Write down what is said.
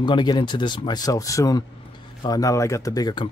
I'm going to get into this myself soon, now that I got the bigger